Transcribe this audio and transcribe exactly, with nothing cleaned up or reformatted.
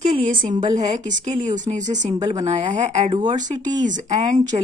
के लिए सिंबल है, किसके लिए उसने इसे सिंबल बनाया है? Adversities and.